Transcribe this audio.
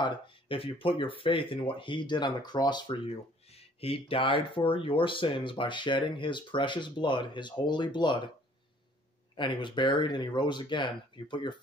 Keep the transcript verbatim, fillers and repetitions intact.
If you put your faith in what he did on the cross for you. He died for your sins by shedding his precious blood, his holy blood, and he was buried and he rose again. If you put your